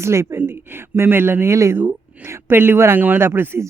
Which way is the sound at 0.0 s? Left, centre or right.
Right.